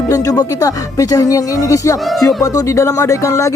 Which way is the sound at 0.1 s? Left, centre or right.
Left.